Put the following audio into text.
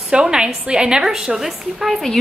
So nicely. I never show this to you guys. I